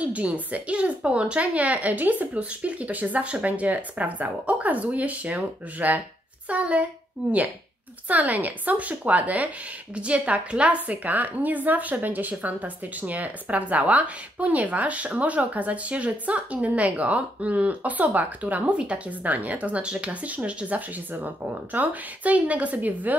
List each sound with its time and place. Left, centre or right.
0.0 s a woman's voice: right